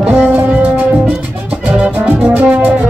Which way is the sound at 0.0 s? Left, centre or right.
Centre.